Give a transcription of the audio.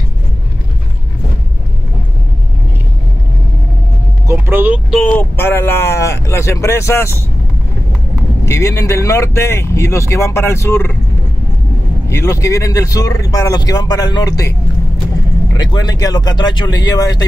Con producto para las empresas que vienen del norte y los que van para el sur. Y los que vienen del sur para los que van para el norte. Recuerden que a los catrachos le lleva esta